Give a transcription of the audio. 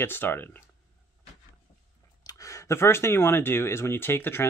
Get started. The first thing you want to do is when you take the